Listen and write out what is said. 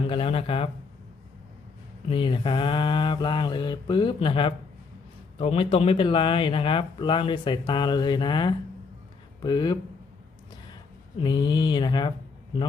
กันแล้วนะครับ นี่นะครับล่างเลยปุ๊บนะครับ ตรงไม่ตรงไม่เป็นไรนะครับล่างด้วยสายตาเลยนะ ปึ๊บ นี่นะครับ